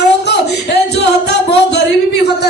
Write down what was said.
બાળકો એ જો હતા, બહુ ગરીબી બી હતા.